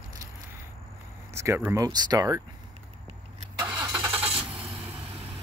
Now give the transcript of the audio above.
It's got remote start.